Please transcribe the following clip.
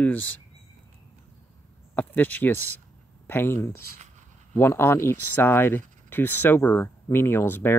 Officious panes, one on each side, two sober menials bear.